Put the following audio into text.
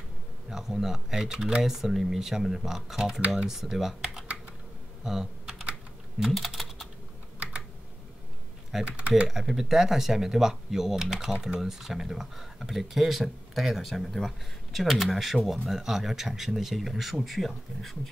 然后呢，Atlas 里面下面的什么 Confluence 对吧？对，app data 下面对吧？有我们的 Confluence 下面对吧？Application data 下面对吧？这个里面是我们要产生的一些元数据啊，元数据。